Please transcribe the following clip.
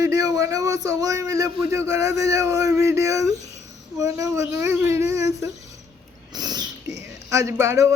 Video বানাবো, সবাই মিলে পুজো করাতে যাবো, ওই ভিডিও বানাবো, তুমি ফিরে এসো। আজ 12।